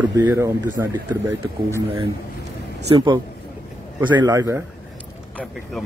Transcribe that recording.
Proberen om dus naar dichterbij te komen en simpel. We zijn live, hè? Heb ik.